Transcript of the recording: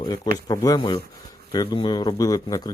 Якоюсь проблемою, то я думаю, робили б накриття.